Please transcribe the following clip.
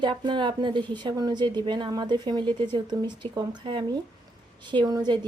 আপনারা আপনাদের হিসাব অনুযায়ী দিবেন। আমাদের ফ্যামিলিতে যেহেতু মিষ্টি কম খায়, আমি সেই অনুযায়ী।